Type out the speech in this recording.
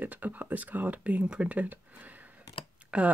About this card being printed.